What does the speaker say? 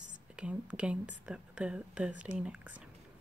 Against the Thursday next.